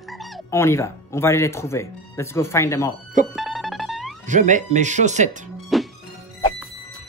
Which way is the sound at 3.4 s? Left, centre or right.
Centre.